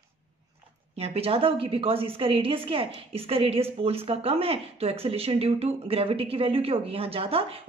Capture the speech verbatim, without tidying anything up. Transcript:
यहाँ पे ज्यादा होगी, because इसका रेडियस क्या है, इसका रेडियस पोल्स का कम है, तो acceleration due to gravity की वैल्यू क्या होगी, यहाँ ज्यादा।